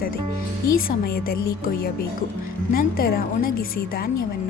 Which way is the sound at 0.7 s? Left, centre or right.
Left.